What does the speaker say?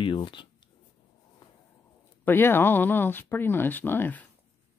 Fields. But yeah, all in all, it's a pretty nice knife.